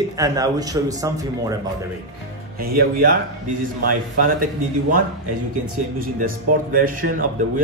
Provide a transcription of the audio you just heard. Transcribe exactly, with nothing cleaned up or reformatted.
And I will show you something more about the rig. And here we are, this is my Fanatec D D one. As you can see, I'm using the sport version of the wheel.